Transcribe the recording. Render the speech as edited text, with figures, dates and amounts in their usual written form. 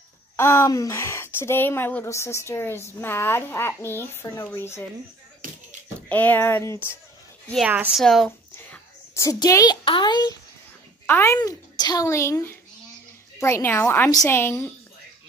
Today my little sister is mad at me for no reason. And yeah, so today I'm telling right now, I'm saying